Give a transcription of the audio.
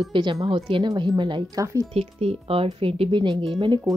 पे जमा होती है ना, वही मलाई काफ़ी थिक थी और फेंटी भी नहीं गई। मैंने।